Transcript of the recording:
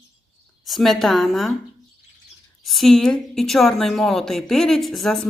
сметана, сіль і чорний молотий перець за смаком.